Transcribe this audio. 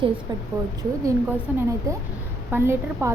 చేసి పెట్టుకోవచ్చు. దీనికోసం నేనైతే 1 లీటర్ పాలు.